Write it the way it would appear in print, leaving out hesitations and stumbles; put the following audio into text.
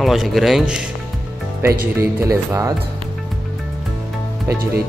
Uma loja grande, pé direito elevado, pé direito.